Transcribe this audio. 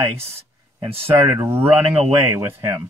Ice and started running away with him.